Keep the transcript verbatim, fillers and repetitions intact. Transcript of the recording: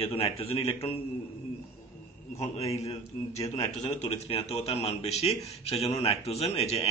যেহেতু nitrogen electron যেহেতু নাইট্রোজেনের তড়িৎ ঋণাত্মকতার মান বেশি, সেজন্য নাইট্রোজেন এই যে।